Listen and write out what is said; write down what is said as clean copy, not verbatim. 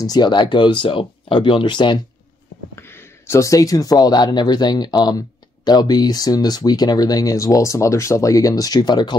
And see how that goes, so I hope you understand. So stay tuned for all that and everything. That'll be soon this week and everything, as well as some other stuff, like, again, the Street Fighter.